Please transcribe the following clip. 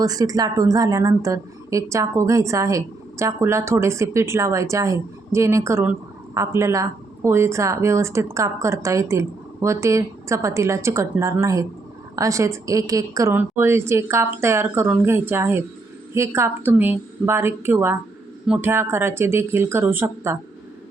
व्यवस्थित लाटून झाल्यानंतर एक चाकू घ्यायचा आहे. चाकूला थोडेसे पीठ लावायचे आहे, जेणेकरून आपल्याला पोळीचा व्यवस्थित काप करता येतील व ते चपातीला चिकटणार नाहीत. असेच एक एक करून पोळीचे काप तयार करून घ्यायचे आहेत. हे काप तुम्ही बारीक किंवा मोठ्या आकाराचे देखील करू शकता.